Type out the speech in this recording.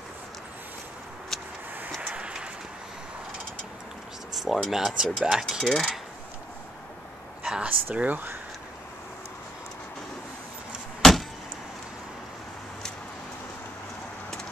Just the floor mats are back here. Pass through.